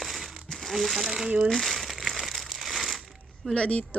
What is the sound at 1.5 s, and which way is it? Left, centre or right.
Crumpling, centre.